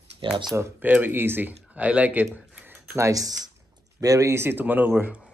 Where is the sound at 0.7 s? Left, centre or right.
Right.